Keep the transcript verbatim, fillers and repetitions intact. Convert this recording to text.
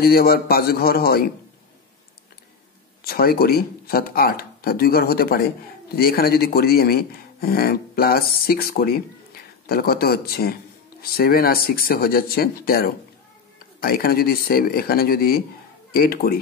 যদি আবার পাঁচ ঘর হয়, ছয় করি, সাত, আট, তা দুই ঘর হতে পারে। যদি এখানে যদি করে দিই আমি প্লাস সিক্স করি, তাহলে কত হচ্ছে? সেভেন আর সিক্সে হয়ে যাচ্ছে তেরো। আর এখানে যদি সেভ এখানে যদি এইট করি।